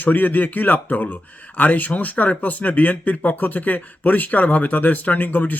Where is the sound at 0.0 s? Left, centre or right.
Left.